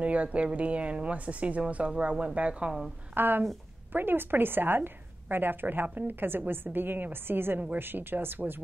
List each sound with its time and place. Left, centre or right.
0.0 s speech: right
3.2 s a woman's voice: right